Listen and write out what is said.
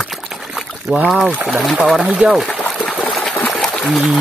Wow, sudah nampak warna hijau. Wih.